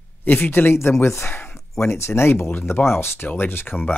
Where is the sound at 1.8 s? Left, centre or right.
Left.